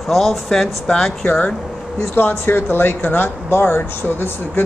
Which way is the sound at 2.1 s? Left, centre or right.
Left.